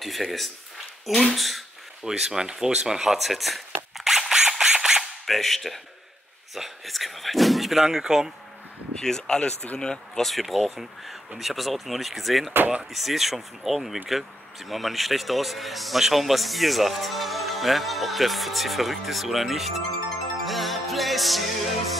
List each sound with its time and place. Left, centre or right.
0.0 s speech: centre
2.0 s a sound: centre
5.2 s speech: centre
8.9 s speech: centre
10.2 s speech: centre
20.4 s music: centre